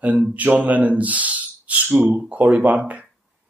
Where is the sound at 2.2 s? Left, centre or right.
Right.